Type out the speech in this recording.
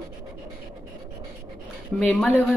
Mais malheureusement.